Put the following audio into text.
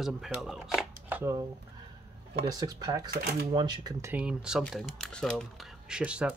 Parallels. So there's 6 packs, so every one should contain something. So we should start.